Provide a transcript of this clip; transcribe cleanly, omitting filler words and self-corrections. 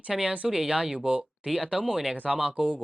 ချန်ပီယံဆုတွေရယူဖို့ဒီအသုံးမဝင်တဲ့ကစားသမားကိုဦး။